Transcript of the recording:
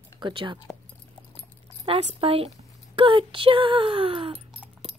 Good job. Last bite. Good job.